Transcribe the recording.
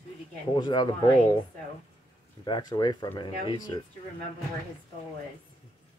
Pulls it out of the bowl and backs away from it and eats it. Now he needs to remember where his bowl is.